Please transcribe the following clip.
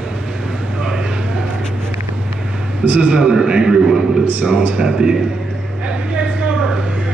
This is another angry one, but it sounds happy.